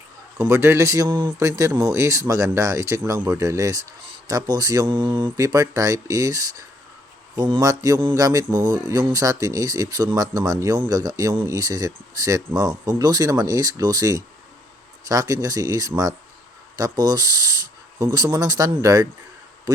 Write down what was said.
Kung borderless yung printer mo is maganda, i-check mo lang borderless. Tapos yung paper type is kung matte yung gamit mo, yung sa atin is Epson matte naman yung i-set mo. Kung glossy naman is glossy. Sa akin kasi is matte. Tapos kung gusto mo ng standard,